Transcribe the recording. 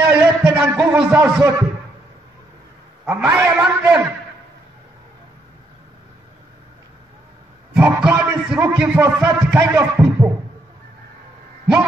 Yote na nguvu zao zote. Am I among them? For God is looking for such kind of people. Mungu.